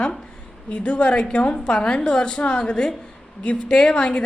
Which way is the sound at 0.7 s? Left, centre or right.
Left.